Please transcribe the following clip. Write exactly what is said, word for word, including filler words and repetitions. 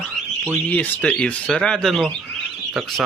Поїсти і всередину. Так само.